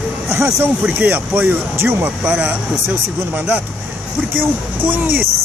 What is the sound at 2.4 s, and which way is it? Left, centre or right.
A man's voice, right.